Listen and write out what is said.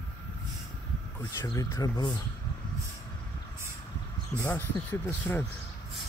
Kuća bi trebalo vlasnici da srede.